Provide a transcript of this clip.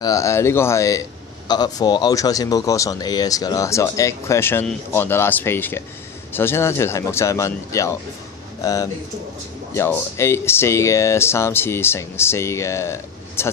呢個係 for ultra simple course on AS 㗎啦，就 add question on the last page 嘅。首先呢條題目就係問由 A 4嘅三次乘4嘅七。